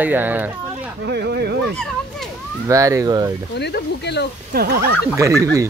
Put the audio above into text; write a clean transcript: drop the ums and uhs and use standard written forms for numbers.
Very good. उन्हें तो भूखे लोग। गरीबी।